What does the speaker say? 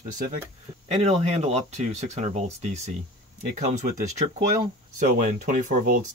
Specific, and it'll handle up to 600 volts DC. It comes with this trip coil, so when 24 volts